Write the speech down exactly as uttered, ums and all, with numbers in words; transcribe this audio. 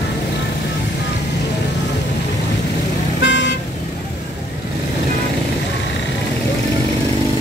(no speech)